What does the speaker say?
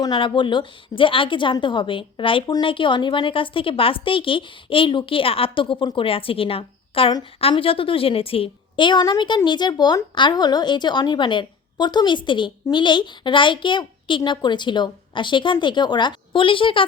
ওনারা বলল যে আগে জানতে হবে রায়পুর নাকি অনির্বাণের কাছ থেকে বাঁচতেই কি এই লুকিয়ে আত্মগোপন করে আছে কিনা। কারণ আমি যতদূর জেনেছি এই অনামিকার নিজের বোন আর হলো এই যে অনির্বাণের প্রথম স্ত্রী মিলেই রায়কে কিডন্যাপ করেছিল, আর সেখান থেকে ওরা পুলিশের কাছে।